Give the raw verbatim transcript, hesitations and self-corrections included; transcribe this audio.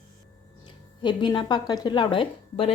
हे बिना पाकाचे लाडू आहेत. बरेच.